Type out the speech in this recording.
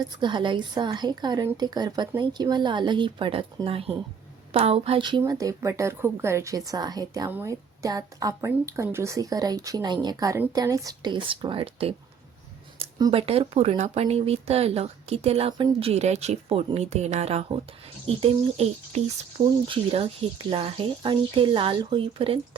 घालायचं आहे, कारण ते करपत नाही किंवा लालही पडत नाही. पावभाजीमध्ये बटर खूप गरजेचं आहे, त्यामुळे त्यात आपण कंजूसी करायची नाही आहे, कारण त्यानेच टेस्ट वाढते. बटर पूर्णपणे वितळलं की त्याला आपण जिऱ्याची फोडणी देणार आहोत. इथे मी 1 टीस्पून जिरं घेतलं आहे आणि ते लाल होईपर्यंत.